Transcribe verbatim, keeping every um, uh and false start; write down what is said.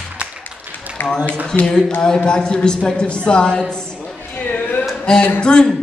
Oh, that's cute. All right, back to your respective sides. And three.